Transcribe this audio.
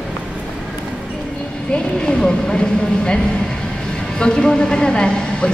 整理券をお配りしております。ご希望の方は。